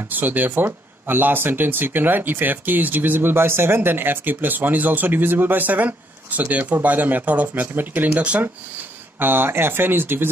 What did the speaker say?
So therefore, a last sentence you can write, if fk is divisible by 7, then fk plus 1 is also divisible by 7. So therefore, by the method of mathematical induction, fn is divisible.